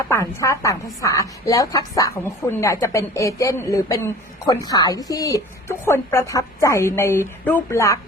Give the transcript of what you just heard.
ต่างชาติต่างภาษา แล้วทักษะของคุณเนี่ยจะเป็นเอเจนต์หรือเป็นคนขายที่ทุกคนประทับใจในรูปลักษณ์